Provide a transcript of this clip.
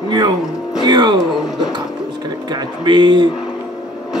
No, no, the coppers can't catch me.